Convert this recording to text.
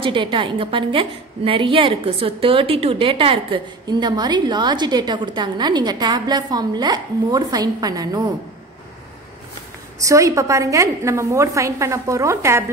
Data இங்க பாருங்க நிறைய இருக்கு. ஸோ 32 டேட்டா இருக்கு. இந்த மாதிரி லார்ஜ் டேட்டா கொடுத்தாங்கன்னா நீங்க டேப்லர் ஃபார்ம்ல மோட் ஃபைண்ட் பண்ணணும். ஸோ இப்போ பாருங்க, நம்ம மோட் ஃபைண்ட் பண்ண போறோம்.